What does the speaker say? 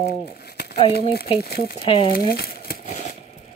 I only paid $2.10.